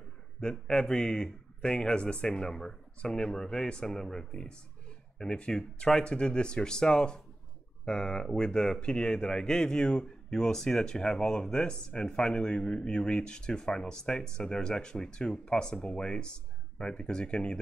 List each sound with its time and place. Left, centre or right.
0.4 s speech: centre